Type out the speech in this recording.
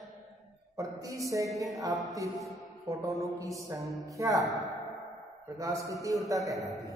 प्रति सेकंड आपतित फोटोनों की संख्या प्रकाश की तीव्रता कहलाती है।